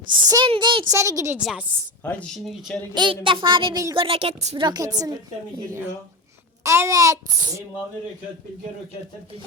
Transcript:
Şimdi içeri gireceğiz. Haydi şimdi içeri girelim. İlk defa bir Bilge Roket roketin. Bilge Roket de mi giriyor? Evet. Ey mavi roket, Bilge Roket hep Bilge.